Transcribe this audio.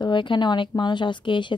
তো এখানে অনেক মানুষ আজকে এসে।